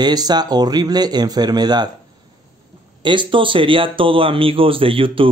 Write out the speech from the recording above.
Esa horrible enfermedad. Esto sería todo, amigos de YouTube.